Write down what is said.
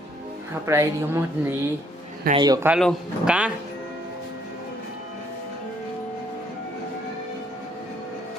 આપણે આવી રહ્યો મોટ ને ઈ નાયો ખાલો કાં.